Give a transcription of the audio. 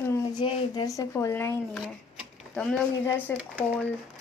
मुझे इधर से खोलना ही नहीं है, तो हम लोग इधर से खोल।